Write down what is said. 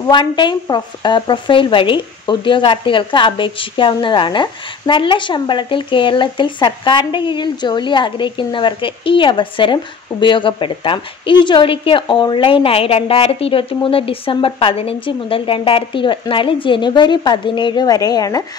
One time profile വഴി ഉദ്യോഗാർത്ഥികൾക്ക് അപേക്ഷിക്കാവുന്നതാണ്. നല്ല ശമ്പളത്തിൽ കേരളത്തിൽ സർക്കാരിന്റെ കീഴിൽ ജോലി ആഗ്രഹിക്കുന്നവർക്ക് ഈ അവസരം ഉപയോഗപ്പെടുത്താം. ഈ ജോലിക്ക് ഓൺലൈനായി 2023 ഡിസംബർ 15 മുതൽ 2024 ജനുവരി 17 വരെയാണ്.